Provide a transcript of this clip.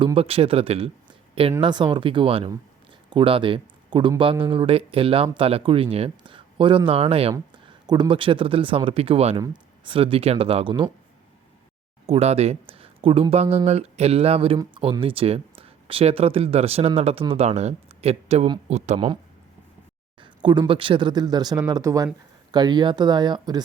കുടുംബക്ഷേത്രത്തിൽ എണ്ണ സമർപ്പിക്കുവാനും കൂടാതെ കുടുംബാംഗങ്ങളുടെ എല്ലാം തലക്കുഴിഞ്ഞ് ഓരോ നാണയം കുടുംബക്ഷേത്രത്തിൽ സമർപ്പിക്കുവാനും ശ്രദ്ധിക്കേണ്ടതാകുന്നു. കൂടാതെ കുടുംബാംഗങ്ങൾ എല്ലാവരും ഒന്നിച്ച് ക്ഷേത്രത്തിൽ ദർശനം നടത്തുന്നതാണ് ഏറ്റവും ഉത്തമം. കുടുംബക്ഷേത്രത്തിൽ ദർശനം നടത്തുവാൻ കഴിയാത്തതായ ഒരു